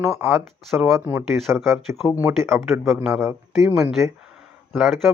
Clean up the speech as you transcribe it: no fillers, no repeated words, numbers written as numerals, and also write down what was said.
आज सर्वात मोठी सरकारची खूप मोठी अपडेट बघणार आहोत, ती म्हणजे लाडक्या.